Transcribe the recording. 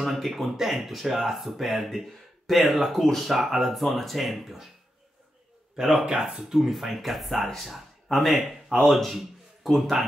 Anche contento se la Lazio perde per la corsa alla zona Champions. Però cazzo, tu mi fai incazzare, Sarri. A me, a oggi, conta.